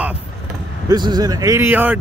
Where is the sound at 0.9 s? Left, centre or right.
Centre.